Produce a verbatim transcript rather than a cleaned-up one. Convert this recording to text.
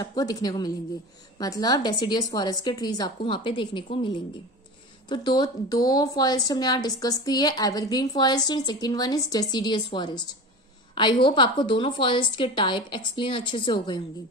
आपको देखने को मिलेंगे, मतलब डेसिडियस फॉरेस्ट के ट्रीज आपको वहां पे देखने को मिलेंगे। तो दो दो फॉरेस्ट हमने यहाँ डिस्कस की है, evergreen forest and second one is deciduous forest. I hope आपको दोनों फॉरेस्ट के टाइप एक्सप्लेन अच्छे से हो गए होंगे।